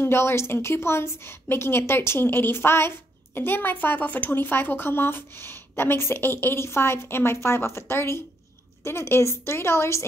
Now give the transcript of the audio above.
In coupons, making it $13.85. And then my 5 off of 25 will come off. That makes it $8.85, and my 5 off of 30. Then it is $3.